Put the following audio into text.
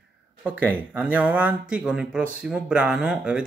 Ok, andiamo avanti con il prossimo brano.